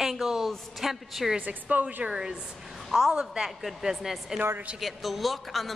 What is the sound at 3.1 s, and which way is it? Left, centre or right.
A woman's voice, centre.